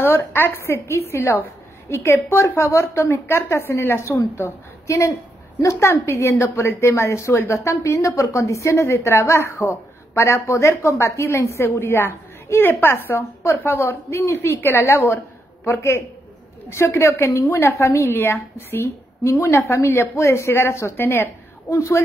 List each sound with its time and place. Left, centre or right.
0.0 s a woman's voice: left
21.6 s a woman's voice: left